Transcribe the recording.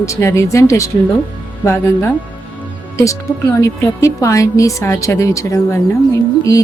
revision టెస్టుల్లో భాగంగా text బుక్లోని ప్రతి పాయింట్ని సార్ చదివించడం వలన మేము ఈ